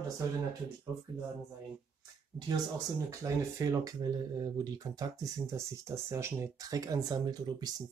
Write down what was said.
Das sollte natürlich aufgeladen sein. Und hier ist auch so eine kleine Fehlerquelle, wo die Kontakte sind, dass sich das sehr schnell Dreck ansammelt oder ein bisschen.